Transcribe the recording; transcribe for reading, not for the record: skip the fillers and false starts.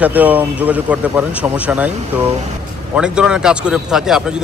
সাথেও যোগাযোগ করতে পারেন, সমস্যা নাই। তো অনেক ধরনের কাজ করে থাকে। আপনি যদি